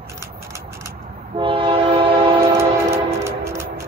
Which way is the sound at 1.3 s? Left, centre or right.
Right.